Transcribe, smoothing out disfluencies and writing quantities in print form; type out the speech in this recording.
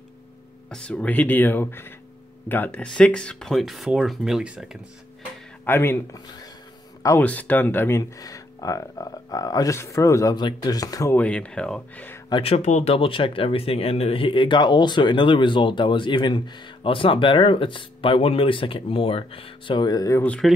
Radio got 6.4 milliseconds. I mean, I was stunned. I mean, I just froze. I was like, there's no way in hell. I triple double checked everything, and it got also another result that was even, it's not better, it's by 1 millisecond more. So it was pretty.